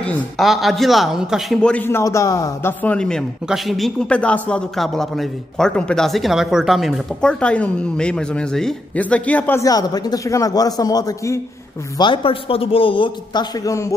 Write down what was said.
A de lá, um cachimbo original da Funny mesmo. Um cachimbinho com um pedaço lá do cabo lá pra nós ver. Corta um pedaço aí que nós vai cortar mesmo. Já pode cortar aí no meio mais ou menos aí. Esse daqui, rapaziada, pra quem tá chegando agora, essa moto aqui vai participar do Bololô, que tá chegando um